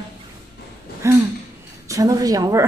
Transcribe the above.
全都是羊味儿。